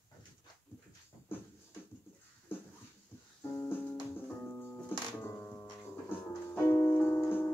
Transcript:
(no speech)